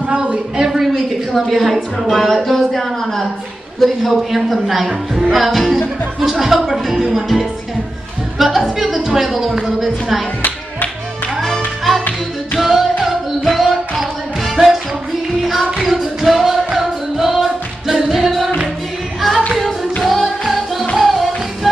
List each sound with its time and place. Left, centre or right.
0.1 s a sound: right
0.6 s a sound: centre
1.3 s speech: centre
8.4 s speech: centre
11.4 s music: centre
12.5 s music: centre
15.8 s music: centre
20.0 s music: centre
21.0 s music of latin america: centre